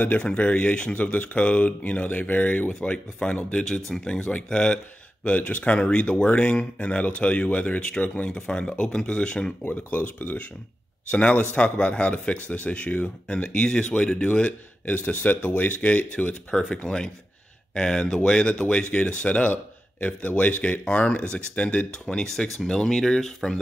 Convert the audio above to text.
The different variations of this code, you know, they vary with like the final digits and things like that, but just kind of read the wording and that'll tell you whether it's struggling to find the open position or the closed position. So now let's talk about how to fix this issue. And the easiest way to do it is to set the wastegate to its perfect length. And the way that the wastegate is set up, if the wastegate arm is extended 26 millimeters from